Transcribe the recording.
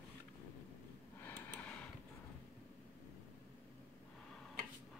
(no speech)